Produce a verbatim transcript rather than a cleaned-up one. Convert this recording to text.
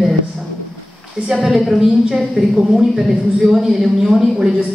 Diversa, che sia per le province, per i comuni, per le fusioni e le unioni o le gestioni.